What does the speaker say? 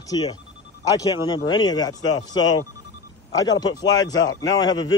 to you. I can't remember any of that stuff. So I got to put flags out. Now I have a